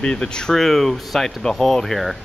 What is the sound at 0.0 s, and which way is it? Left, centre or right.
Speech, centre.